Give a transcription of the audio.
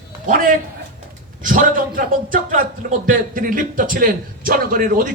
অনেক ষড়যন্ত্র এবং চক্রান্তের মধ্যে তিনি লিপ্ত ছিলেন। জনগণের অধিকার।